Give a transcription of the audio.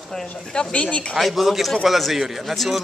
და ვინ იქნება? აი ბოლო კითხვა ყველაზე იორია. ნაციონალურ.